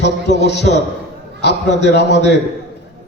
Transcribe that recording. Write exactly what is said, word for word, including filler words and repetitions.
সতেরো বৎসর আপনাদের আমাদের।